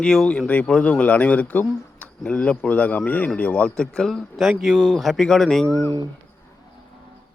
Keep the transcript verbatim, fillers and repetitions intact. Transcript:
You. இன்றைய பொழுது உங்கள் அனைவருக்கும் நல்ல பொழுதாக அமைய என்னுடைய வாழ்த்துக்கள். Thank you. Happy gardening.